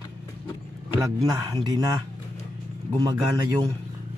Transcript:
Plug na, hindi na gumagana yung